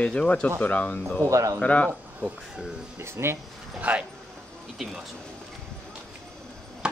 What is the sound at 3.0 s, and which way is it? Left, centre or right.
Speech, right.